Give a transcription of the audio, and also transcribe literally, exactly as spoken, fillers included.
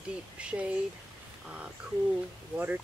Deep shade, uh, cool water.